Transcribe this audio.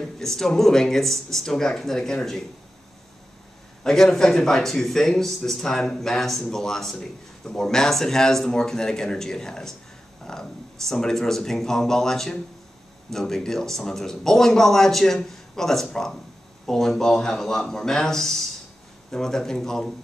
It's still moving, it's still got kinetic energy. Again, affected by two things, this time mass and velocity. The more mass it has, the more kinetic energy it has. Somebody throws a ping pong ball at you, no big deal. Someone throws a bowling ball at you, well, that's a problem. Bowling ball have a lot more mass than what that ping pong